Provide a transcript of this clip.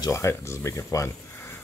July. I'm just making fun.